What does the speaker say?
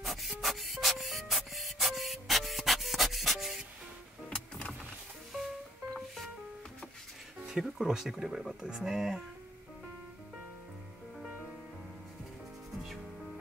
手袋をしてくればよかったですね。よいしょ。